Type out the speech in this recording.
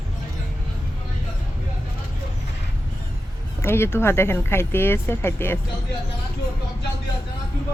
এই যে তুহা দেখেন খাইতে এসে খাইতে এসে।